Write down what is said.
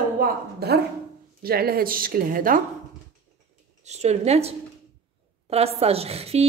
هو الظهر جا على هذا الشكل هذا، شفتوا البنات؟ traçage خفيف.